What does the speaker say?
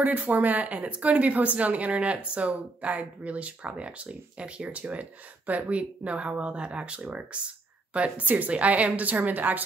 Format and it's going to be posted on the internet, so I really should probably actually adhere to it, but we know how well that actually works. But seriously, I am determined to actually